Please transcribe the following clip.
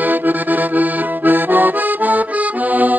(no speech)